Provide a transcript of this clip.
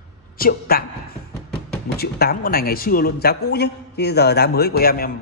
Triệu 8, 1,8 triệu con này ngày xưa luôn, giá cũ nhé. Bây giờ giá mới của em.